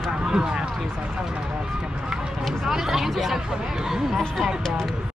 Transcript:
He laughed. He's like, oh no, that's coming off my face. God, his hands are so quick. Hashtag done.